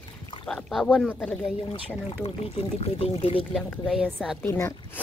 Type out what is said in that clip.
Paapawan mo talaga yun siya ng tubig. Hindi pwedeng dilig lang kagaya sa atin na.